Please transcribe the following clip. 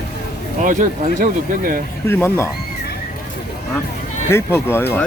아, 저기 반새우 좋겠네. 휴지 맞나? Paper 그 아이가.